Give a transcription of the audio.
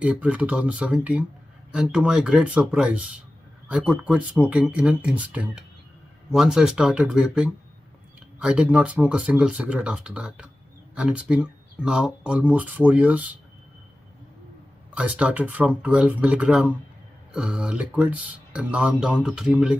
April 2017, and to my great surprise, I could quit smoking in an instant. Once I started vaping, I did not smoke a single cigarette after that. And it's been now almost 4 years. I started from 12 milligram liquids, and now I'm down to 3 milligram.